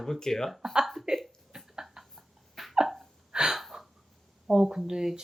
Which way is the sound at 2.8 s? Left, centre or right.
Centre.